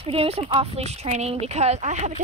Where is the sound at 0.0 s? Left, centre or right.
Right.